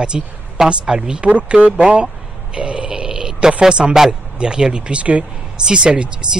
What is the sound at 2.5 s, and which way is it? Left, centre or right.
Grunt, centre.